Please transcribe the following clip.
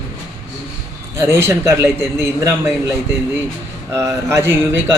Ration కార్డులు అయితేంది, ఇందిరమ్మ ఇండ్లు అయితేంది, రాజీవ్ వివేక.